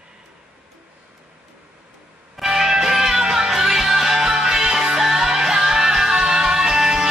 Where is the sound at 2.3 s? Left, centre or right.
Centre.